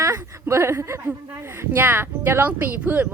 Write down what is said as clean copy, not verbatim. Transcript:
เบิ่ง ย่าจะลองตีพืช